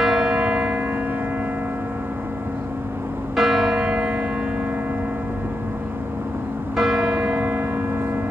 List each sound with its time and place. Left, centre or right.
0.0 s church bell: centre
3.3 s church bell: centre
6.8 s church bell: centre
7.1 s church bell: right